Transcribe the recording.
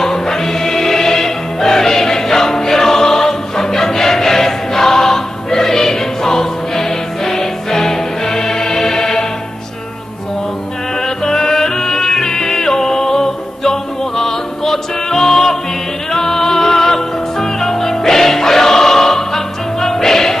우리는 영예로운 혁명의 계승자, 우리는 조선의 새 세대. 충성의 대를 이어 영원한 꽃으로 피리라. 수령님 위하여! 당중앙.